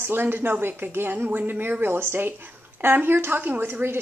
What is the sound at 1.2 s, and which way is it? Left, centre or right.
A woman's voice, right.